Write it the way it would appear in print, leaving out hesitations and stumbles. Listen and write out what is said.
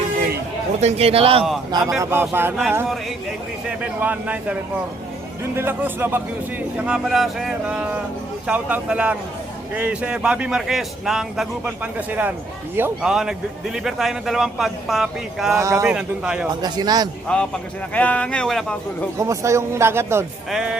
14K na lang. Oo. Number ko, Napakababa na, ha? 0948-837-1974. Jun de la Cruz, Labak QC. Siya nga pala, sir, shout out na lang kay Sir Bobby Marquez ng Dagupan, Pangasinan. Yo. Nag-deliver tayo ng dalawang pagpapi kagabi, nandun tayo. Pangasinan. Oo, Pangasinan. Kaya ngayon wala pa akong tulog. Kumusta yung dagat doon? Eh,